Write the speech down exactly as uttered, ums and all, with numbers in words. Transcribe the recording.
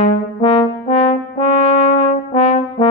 (no speech)